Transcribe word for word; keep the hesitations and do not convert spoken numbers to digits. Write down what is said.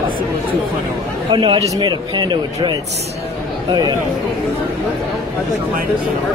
Oh no, I just made a panda with dreads. Oh yeah.